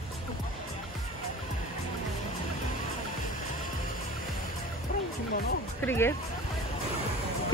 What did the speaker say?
사람 엄청 많아. 그러게.